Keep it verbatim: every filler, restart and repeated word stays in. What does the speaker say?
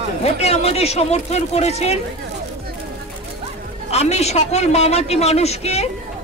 ভোটে আমাদের সমর্থন করেছেন। আমি সকল মামাটি মানুষকে।